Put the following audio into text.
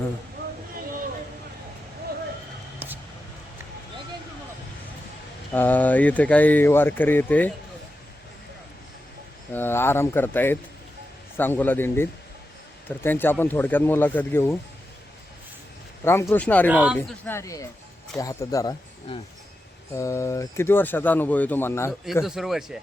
इथे काही वारकरी येथे आराम करतायत सांगोला दिंडीत, तर त्यांची आपण थोडक्यात मुलाखत घेऊ. रामकृष्ण हरी माऊली. त्या हातात धरा. किती वर्षाचा अनुभव आहे तुम्हाला? हे दुसरं वर्ष आहे.